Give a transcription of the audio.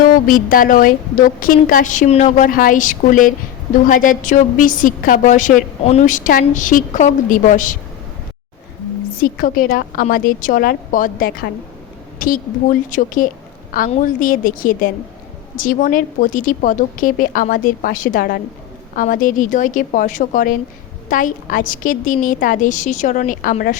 বিদ্যালয় দক্ষিণ কাশিমনগর হাই স্কুলের 2024 শিক্ষাবর্ষের অনুষ্ঠান শিক্ষক দিবস। শিক্ষকেরা আমাদের চলার পথ দেখান, ঠিক ভুল চোখে আঙুল দিয়ে দেখিয়ে দেন, জীবনের প্রতিটি পদক্ষেপে আমাদের পাশে দাঁড়ান, আমাদের হৃদয়কে স্পর্শ করেন। তাই আজকের দিনে তাদের শ্রীচরণে আমরা।